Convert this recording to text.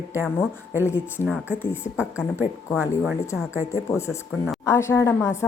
పెట్టాము. వెలిగించినాక తీసి పక్కన పెట్టుకోవాలి. ఇవ్వండి చాకు అయితే పోసేసుకున్నాం. ఆషాఢ మాస.